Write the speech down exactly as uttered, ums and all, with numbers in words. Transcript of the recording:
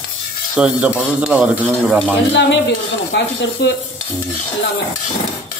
So இந்த பதத்தில் வறுக்கணுங்கிற மாதிரி எல்லாமே இப்படி வறுக்கணும். பாசிப்பருப்பு எல்லாமே.